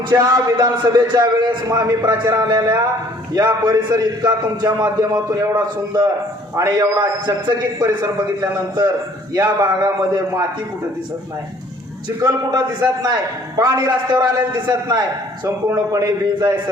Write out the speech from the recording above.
तुमच्या विधानसभेच्या वेळेस आम्ही प्रचार आलेल्या या परिसर इतका तुमच्या माध्यमातून एवढा सुंदर आणि एवढा चकचकीत परिसर बघितल्यानंतर या भागामध्ये माती कुठं दिसत नाही, चिखल कुठं दिसत नाही, पाणी रस्त्यावर आलेलं दिसत नाही, संपूर्णपणे वीज आहे.